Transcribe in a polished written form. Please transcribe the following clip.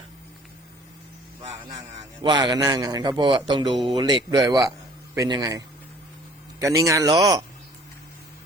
ว่าหน้างานครับ ว่ากันหน้างานครับเพราะว่าต้องดูเหล็กด้วยว่าเป็นยังไง กันนี้งานล้อ